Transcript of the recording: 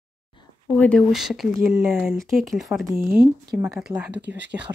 وهذا هو الشكل ديال الكيك الفرديين كما كتلاحظوا كيفاش كيخرج.